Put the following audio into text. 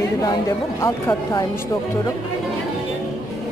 Randevum alt kattaymış doktorum.